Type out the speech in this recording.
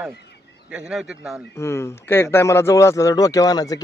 नाही नाही तिथनं आणलं. काही एक टायमाला जवळ असलं तर डोक्यावर आणायचं.